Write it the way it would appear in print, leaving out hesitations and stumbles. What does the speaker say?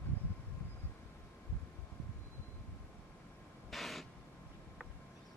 (no speech)